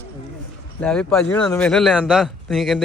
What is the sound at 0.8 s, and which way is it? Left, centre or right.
A man's voice, centre.